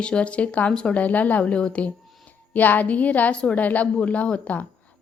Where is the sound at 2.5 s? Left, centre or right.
Left.